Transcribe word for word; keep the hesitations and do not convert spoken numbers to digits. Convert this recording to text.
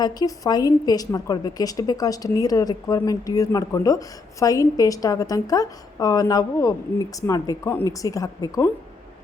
ಹಾಕಿ fine paste ಮಾಡ್ಕೊಳ್ಬೇಕು. ಎಷ್ಟು ಬೇಕೋ ಅಷ್ಟು ನೀರು ರಿಕ್ವೈರ್ಮೆಂಟ್ ಯೂಸ್ ಮಾಡಿಕೊಂಡು ಫೈನ್ ಪೇಸ್ಟ್ ಆಗೋ ತನಕ ನಾವು ಮಿಕ್ಸ್ ಮಾಡಬೇಕು, ಮಿಕ್ಸಿಗೆ ಹಾಕಬೇಕು.